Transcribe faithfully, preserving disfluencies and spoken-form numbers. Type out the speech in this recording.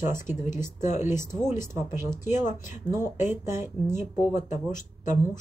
Скидывать лист, листву, листва пожелтела, но это не повод того, что, тому,